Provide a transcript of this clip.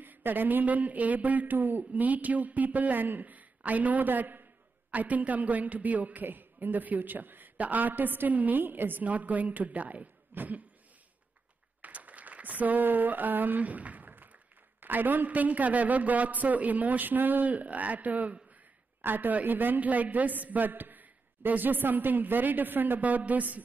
that I'm even able to meet you people, and I know that I think I'm going to be okay in the future. The artist in me is not going to die. So, I don't think I've ever got so emotional at a event like this, but there's just something very different about this.